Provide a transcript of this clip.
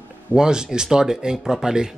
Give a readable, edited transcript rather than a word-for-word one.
Once you install the ink properly,